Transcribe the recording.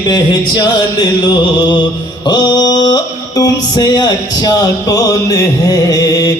पहचान लो, ओ तुमसे अच्छा कौन है।